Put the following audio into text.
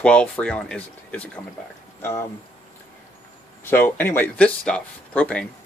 12 Freon isn't coming back. So anyway, this stuff, propane,